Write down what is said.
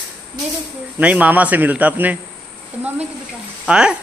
मेरे से। नहीं, मामा से मिलता अपने। तो मम्मी के बेटा है। आए?